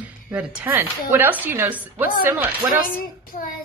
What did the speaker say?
You added 10. So, what else do you notice? What's similar? What else? 10 plus.